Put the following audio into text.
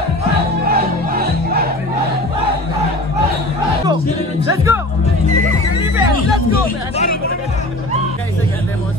Go! Let's go! Let's go, man. Guys, I got them.